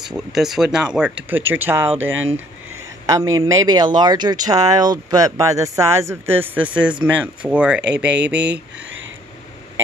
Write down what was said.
This would not work to put your child in. I mean, maybe a larger child, but by the size of this, this is meant for a baby.